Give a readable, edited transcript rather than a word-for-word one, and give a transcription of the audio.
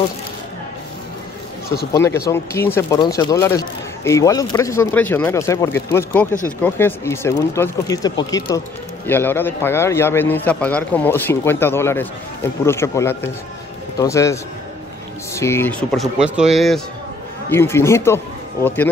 Se supone que son 15 por 11 dólares. E igual los precios son traicioneros, ¿eh? Porque tú escoges, escoges y según tú escogiste poquito. Y a la hora de pagar ya veniste a pagar como 50 dólares en puros chocolates. Entonces, si su presupuesto es infinito o tiene